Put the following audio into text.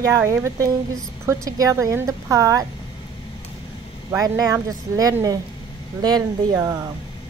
Y'all, everything is put together in the pot. Right now, I'm just letting the